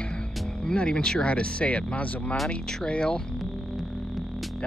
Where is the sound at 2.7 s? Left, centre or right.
Centre.